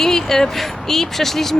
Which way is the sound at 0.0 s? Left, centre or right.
Centre.